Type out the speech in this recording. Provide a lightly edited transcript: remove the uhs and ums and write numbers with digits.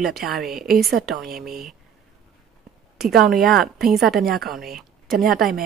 လက်ဖျားတွေအေးစက်တုန်ရင်ပြီးဒီကောင်တွေကဘိန်းစားဓမြကောင်တွေဓမြတိုက်မယ်။